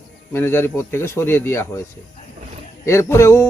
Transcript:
ম্যানেজারি পদ থেকে সরিয়ে দেওয়া হয়েছে। এরপরেও।